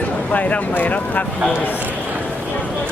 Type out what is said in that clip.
Bayram bayram takmıyoruz.